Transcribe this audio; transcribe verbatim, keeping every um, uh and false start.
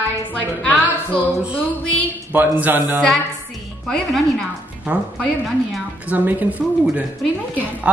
Guys, like absolutely buttons undone. Sexy. Why do you have an onion out? Huh? Why do you have an onion out? Because I'm making food. What are you making?